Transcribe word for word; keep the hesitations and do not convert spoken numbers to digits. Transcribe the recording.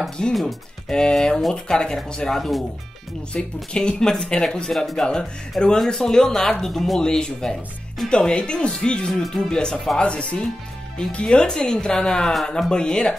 Vaguinho, é um outro cara que era considerado, não sei por quem, mas era considerado galã, era o Anderson Leonardo do Molejo, velho. Então, e aí tem uns vídeos no YouTube dessa fase, assim, em que antes ele entrar na, na banheira,